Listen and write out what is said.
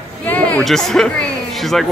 Yay, We're just, she's like,